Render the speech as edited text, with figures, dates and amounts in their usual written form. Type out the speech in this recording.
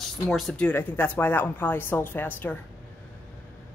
More subdued. I think that's why that one probably sold faster.